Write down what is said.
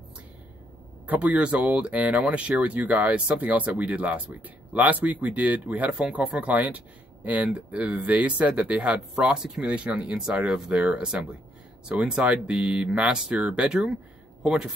A couple years old, and I want to share with you guys something else that we did last week. Last week we had a phone call from a client, and they said that they had frost accumulation on the inside of their assembly. So inside the master bedroom, a whole bunch of